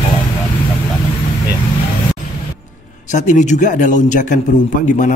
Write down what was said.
Saat ini juga ada lonjakan penumpang di mana